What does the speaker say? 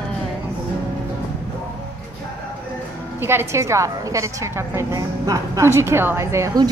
You got a teardrop. You got a teardrop right there. Who'd you kill, Isaiah? Who'd